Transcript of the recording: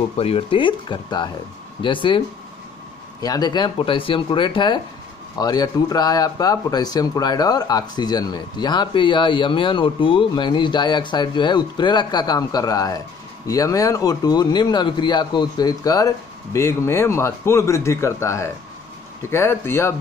परिवर्तित करता है। जैसे यहाँ देखें पोटेशियम क्लोरेट है और यह टूट रहा है आपका पोटेशियम क्लोराइड और ऑक्सीजन में। तो यहाँ पे यह MnO2 manganese dioxide जो है उत्प्रेरक का काम कर रहा है। MnO2 निम्न अभिक्रिया को उत्प्रेरित कर वेग में महत्वपूर्ण वृद्धि करता है। ठीक है, तो यह।